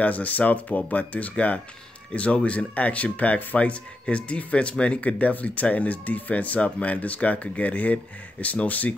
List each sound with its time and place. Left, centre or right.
0.0 s speech: left